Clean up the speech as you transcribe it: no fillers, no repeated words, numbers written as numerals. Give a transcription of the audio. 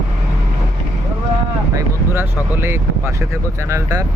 তাই বন্ধুরা সকলে একটু পাশে থেকো চ্যানেলটার।